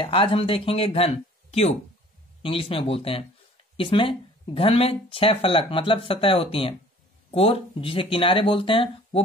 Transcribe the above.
आज हम देखेंगे घन, क्यूब इंग्लिश में बोलते हैं। इसमें घन में 6 फलक मतलब सतह होती हैं। कोर जिसे किनारे बोलते हैं वो।